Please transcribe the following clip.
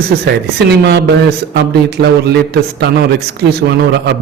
சரி, cinema bus அப்டேட்டில் ஒரு லேட்டஸ்டான ஒரு எக்ஸ்க்ளூசிவான ஒரு.